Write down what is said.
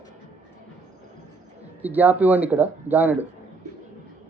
ఈ గ్యాప్ ఇవ్వండి ఇక్కడ జానుడు.